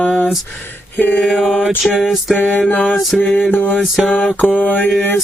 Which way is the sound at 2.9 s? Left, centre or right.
Centre.